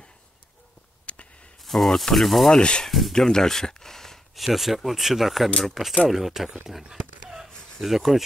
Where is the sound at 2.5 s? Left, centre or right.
Left.